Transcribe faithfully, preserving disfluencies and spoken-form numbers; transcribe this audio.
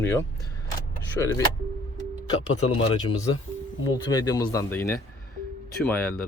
Şöyle bir kapatalım aracımızı. Multimedyamızdan da yine tüm ayarları.